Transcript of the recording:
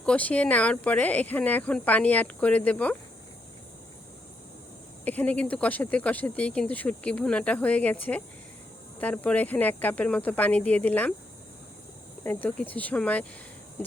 কষিয়ে নেওয়ার পরে এখানে এখন পানি অ্যাড করে দেব। এখানে কিন্তু কষাতে কষাতেই কিন্তু শুটকি ভুনাটা হয়ে গেছে। তারপরে এখানে 1 কাপের মতো পানি দিয়ে দিলাম। তো কিছু সময়।